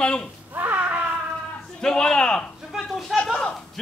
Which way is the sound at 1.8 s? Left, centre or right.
Centre.